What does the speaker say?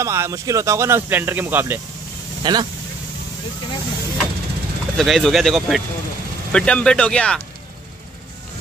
मुश्किल होता होगा ना स्प्लेंडर के मुकाबले, है ना। तो गाइस हो गया देखो फिट, फिटम फिट हो गया।